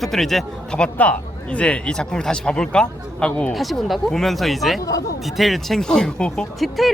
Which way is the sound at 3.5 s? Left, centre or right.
Centre.